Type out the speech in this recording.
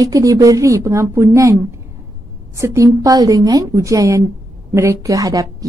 Mereka diberi pengampunan setimpal dengan ujian yang mereka hadapi.